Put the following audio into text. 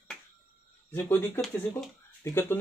इसमें कोई दिक्कत, किसी को दिक्कत तो नहीं?